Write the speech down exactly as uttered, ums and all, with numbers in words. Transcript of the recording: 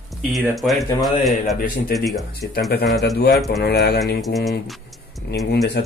Y después el tema de la piel sintética. Si está empezando a tatuar, pues no le hagan ningún, ningún.